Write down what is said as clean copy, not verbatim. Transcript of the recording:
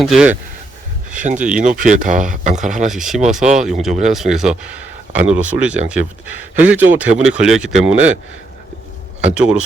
현재 이 높이에 다 앙카를 하나씩 심어서 용접을 해놨습니다. 그래서 안으로 쏠리지 않게, 현실적으로 대문이 걸려있기 때문에 안쪽으로.